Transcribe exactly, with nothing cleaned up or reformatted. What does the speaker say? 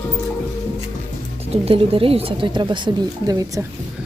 Тут, де люди риються, то й треба собі дивитися.